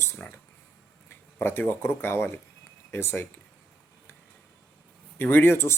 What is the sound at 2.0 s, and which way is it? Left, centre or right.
Speech, left.